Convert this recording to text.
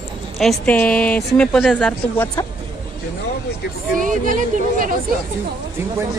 ¿Sí me puedes dar tu WhatsApp? Sí, dale tu número, sí, por favor.